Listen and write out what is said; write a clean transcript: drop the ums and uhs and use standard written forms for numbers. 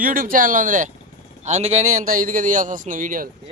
YouTube channel ఉందిలే, అందుకని ఎంత ఇదిగా తీయాల్సి వస్తుంది వీడియోలు.